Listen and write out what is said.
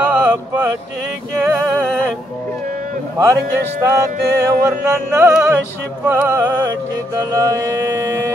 پټیږي، مرګ شته دی ورنه نشي پټېدلی.